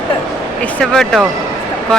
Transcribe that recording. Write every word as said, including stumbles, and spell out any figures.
ഇഷ്ടപ്പെട്ടോ?